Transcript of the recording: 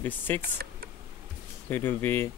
Be 6, so it will be.